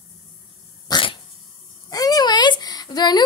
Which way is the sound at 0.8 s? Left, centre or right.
Left.